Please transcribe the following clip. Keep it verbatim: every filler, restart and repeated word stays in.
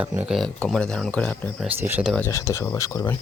আপনাকে কোমরে ধারণ করে আপনি আপনার স্ত্রীর সাথে বা যার সাথে সহবাস করবেন।